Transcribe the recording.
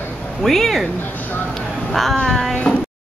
Weird. Bye.